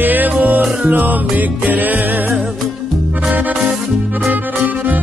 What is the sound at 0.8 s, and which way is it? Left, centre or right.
Music, right.